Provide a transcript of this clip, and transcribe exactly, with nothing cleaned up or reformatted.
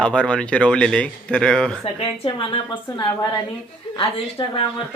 आभार मानूचे रवलेले तर सगळ्यांचे मनापासून आभार. आणि आज इंस्टाग्रामवर.